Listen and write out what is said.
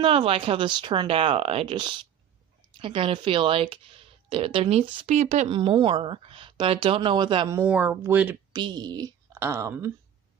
Though I like how this turned out, I kind of feel like there needs to be a bit more, but I don't know what that more would be.